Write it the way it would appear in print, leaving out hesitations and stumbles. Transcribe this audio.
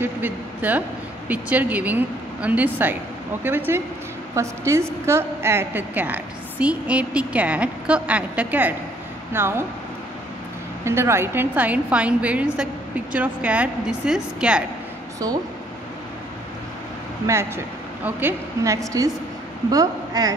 It with the picture giving on this side. Okay, bache? First is K at cat, C A T cat, K at cat. Now in the right hand side, find where is the picture of cat. This is cat, so match it. Okay, next is B at.